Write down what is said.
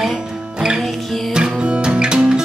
Like you.